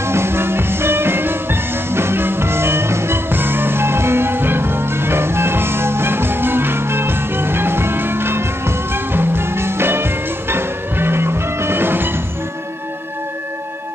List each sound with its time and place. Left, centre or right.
0.0 s music: right